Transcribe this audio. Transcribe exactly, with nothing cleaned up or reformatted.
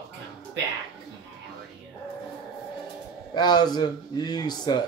Welcome back, Mario. Bowser, you suck.